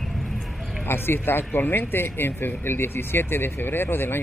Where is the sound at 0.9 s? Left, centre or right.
Left.